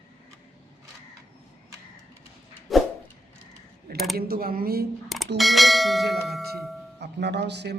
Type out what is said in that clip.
এটা কিন্তু আমি টু ওয়ে সুইচে লাগাচ্ছি, আপনারাও সেম।